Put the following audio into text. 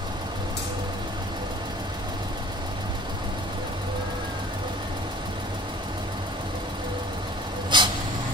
(no speech)